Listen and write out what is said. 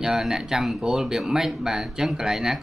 អ្នកចាំគោលរបៀបម៉េចបាទអញ្ចឹងកន្លែងណា។